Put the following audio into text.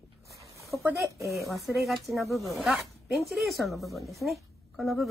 ここで、忘れがちな部分がベンチレーションの部分ですね。この部分。